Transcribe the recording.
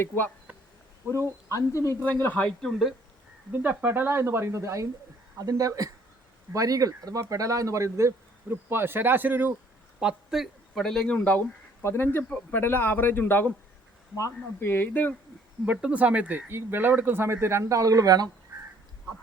ഒരു 5 മീറ്ററെങ്കിലും ഹൈറ്റ് ഉണ്ട്. ഇതിന്റെ പെടല എന്ന് പറയുന്നത് അതിന്റെ വരികൾ അഥവാ പെടല എന്ന് പറയുന്നത് ഒരു ശരാശരി ഒരു 10 പെടലെങ്കിലും ഉണ്ടാകും. 15 പെടല ആവറേജ് ഉണ്ടാകും. ഇത് വെട്ടുന്ന സമയത്ത്, ഈ വിളവെടുക്കുന്ന സമയത്ത് രണ്ടാളുകൾ വേണം.